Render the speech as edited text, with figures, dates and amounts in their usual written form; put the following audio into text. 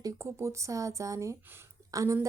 खूप उत्साहाचा आणि आनंद.